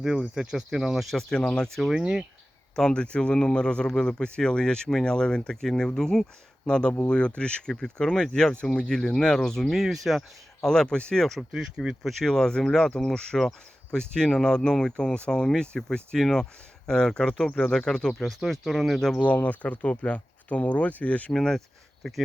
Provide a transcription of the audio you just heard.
Ця частина у нас частина на цілині. Там, де цілину ми розробили, посіяли ячмінь, але він такий не в дугу. Треба було його трішки підкормити. Я в цьому ділі не розуміюся, але посіяв, щоб трішки відпочила земля, тому що постійно на одному і тому самому місці, постійно картопля да картопля. З тої сторони, де була у нас картопля в тому році, ячмінець такий.